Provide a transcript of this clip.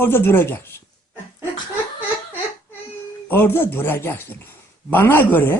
Orada duracaksın. Orada duracaksın. Bana göre.